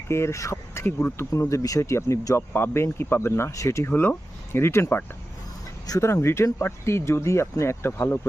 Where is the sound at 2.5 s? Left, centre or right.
Left.